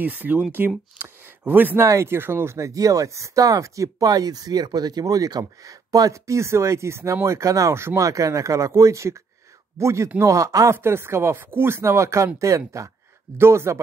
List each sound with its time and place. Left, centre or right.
0.0 s speech: right
0.9 s a sound: right
1.4 s speech: right
1.9 s speech: right
10.8 s speech: right